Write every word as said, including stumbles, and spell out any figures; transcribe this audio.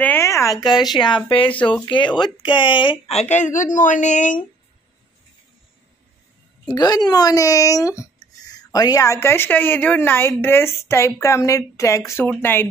आकाश यहाँ पे सो के उठ गए। Akash good morning, good morning. और ये आकाश का ये जो night dress type का हमने track suit night.